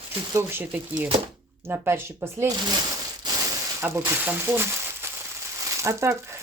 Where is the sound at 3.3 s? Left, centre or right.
Right.